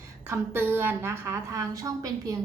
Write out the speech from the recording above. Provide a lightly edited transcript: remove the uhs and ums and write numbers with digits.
คำเตือนนะคะ ทางช่องเป็นเพียง